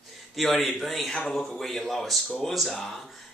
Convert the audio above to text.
The idea being, have a look at where your lowest scores are.